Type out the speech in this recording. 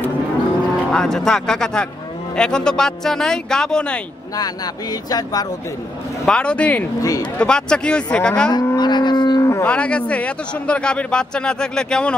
আচ্ছা থাক কাকা থাক, এখন তো বাচ্চা নাই, গাবও নাই। না না, 12 দিন। 12 দিন? জি। তো বাচ্চা কি হয়েছে কাকা? মারা গেছে। মারা গেছে। এত সুন্দর গাভীর বাচ্চা না থাকলে কেমন?